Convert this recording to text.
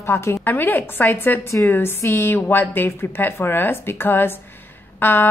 Parking. I'm really excited to see what they've prepared for us because